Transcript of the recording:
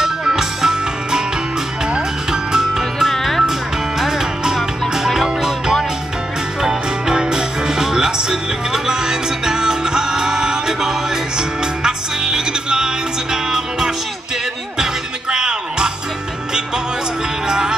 I was gonna ask for a sweater or something, but I don't really want it 'cause I'm pretty sure just the time that I put it on. I said, look at the blinds are down, holly boys. I said, look at the blinds are down, my wife, she's dead and buried in the ground. Me boys,